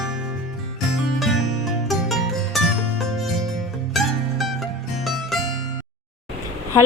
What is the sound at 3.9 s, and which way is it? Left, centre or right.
Music, centre.